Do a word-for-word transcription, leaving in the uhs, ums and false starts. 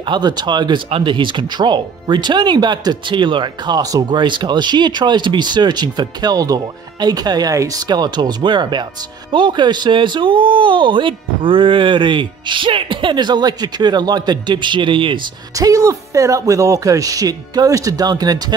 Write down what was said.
Other tigers under his control. Returning back to Teela at Castle Grayskull, Ashia tries to be searching for Keldor, aka Skeletor's whereabouts. Orko says, "Oh, it pretty shit," and is electrocuted like the dipshit he is. Teela, fed up with Orko's shit, goes to Duncan and tells